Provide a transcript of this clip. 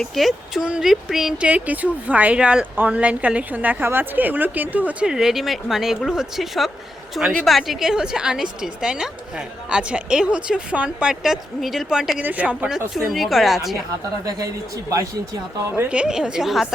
থেকে চুনরি প্রিন্টের কিছু viral online collection দেখাবো আজকে। এগুলো কিন্তু হচ্ছে রেডিমেড, মানে এগুলো হচ্ছে সব চুনরি বাটিকের হচ্ছে আনস্টিচ, তাই না? হ্যাঁ। আচ্ছা, এই হচ্ছে ফ্রন্ট পার্টটা, মিডল পয়েন্টটা কিন্তু সম্পূর্ণ চুনরি করা আছে। আমি হাতাটা দেখাই দিচ্ছি, 22 ইঞ্চি হাতা হবে। ওকে, এই হচ্ছে হাতা।